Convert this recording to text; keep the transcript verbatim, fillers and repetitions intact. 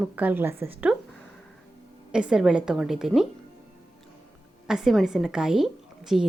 ಮುಕ್ಕಾಲು ಗ್ಲಾಸಷ್ಟು ಹೆಸರುಬೇಳೆ ತೊಗೊಂಡಿದ್ದೀನಿ. ಹಸಿಮೆಣಸಿನಕಾಯಿ, ಜೀರಿಗೆ.